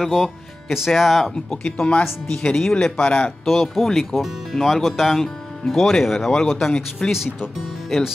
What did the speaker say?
Algo que sea un poquito más digerible para todo público, no algo tan gore, ¿verdad? O algo tan explícito. El